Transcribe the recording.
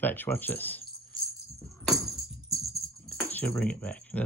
Fetch, watch this. She'll bring it back.